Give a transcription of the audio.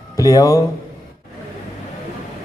Beliau.